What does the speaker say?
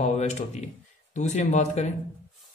Power waste होती है। दूसरी हम बात करें।